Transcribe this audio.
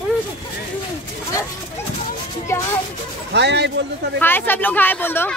हाय हाय बोल दो सब। हाय सब लोग, हाय बोल दो।